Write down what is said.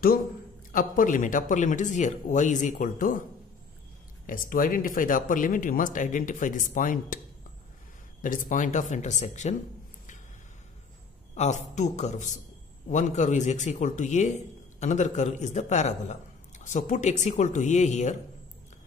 To upper limit. Upper limit is here, y is equal to s. To identify the upper limit, we must identify this point, that is point of intersection of two curves. One curve is x equal to a, another curve is the parabola. So put x equal to a here.